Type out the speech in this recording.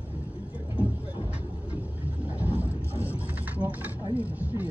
Well, I need to see.